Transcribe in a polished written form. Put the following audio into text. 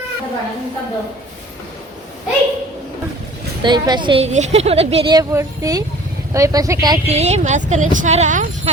তো এই পাশে আমরা বেরিয়ে পড়ছি, ওই পাশে কাকি, মাঝখানে সারা।